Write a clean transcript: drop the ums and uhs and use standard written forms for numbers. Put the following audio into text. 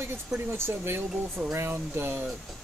Like it's pretty much available for around.